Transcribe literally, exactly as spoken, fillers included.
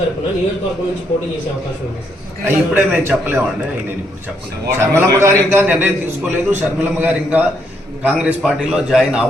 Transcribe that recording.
తరపున నియోజకవర్గం నుంచి పోటీ చేసే అవకాశం ఉంది సార్? అవి ఇప్పుడే మేము చెప్పలేమండి, అవి నేను ఇప్పుడు చెప్పలేము. షర్మిలమ్మ గారు ఇంకా నిర్ణయం తీసుకోలేదు. షర్మిలమ్మ గారు ఇంకా కాంగ్రెస్ పార్టీలో జాయిన్ అవ్వ.